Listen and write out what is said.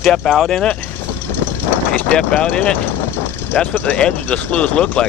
Step out in it. If you step out in it, that's what the edge of the sloughs look like.